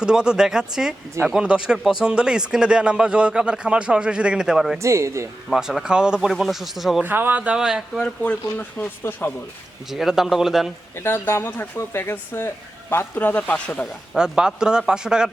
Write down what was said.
শুধুমাত্র দেখাচ্ছি, আর কোন দর্শকের পছন্দ হলে স্ক্রিনে দেওয়া নাম্বার যোগাযোগ করে আপনার খামার সরাসরি এসে দেখে নিতে পারবে। জি জি। মাশাআল্লাহ, খাওয়া দাওয়া তো পরিপূর্ণ সুস্থ সবল। খাওয়া দাওয়া একেবারে পরিপূর্ণ সুস্থ সবল। জি, এটার দামটা বলে দেন। এটার দামও থাকবে প্যাকেজে 72,500 টাকা। 72,500 টাকার।